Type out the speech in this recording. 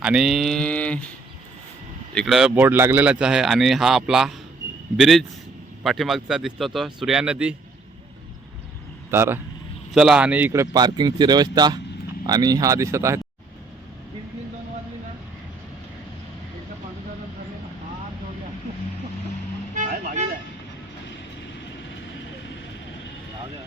आणि इकडं बोर्ड लागलेलाच आहे आणि हा आपला ब्रिज पाठीमागचा दिसतो तो सूर्या नदी. तर चला, आणि इकडे पार्किंगची व्यवस्था आणि हा दिसत आहे. 3-3 2 वाजली ना, एकदा पांडुदादा. आहे मागे.